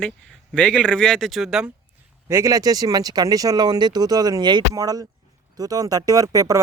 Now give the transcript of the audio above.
Vehicle review అయితే చూద్దాం. Vehicle వచ్చేసి మంచి కండిషన్లో ఉంది. 2008 మోడల్, 2030 వరకు పేపర్.